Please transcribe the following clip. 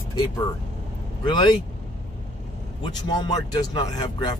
Paper. Really? Which Walmart does not have graph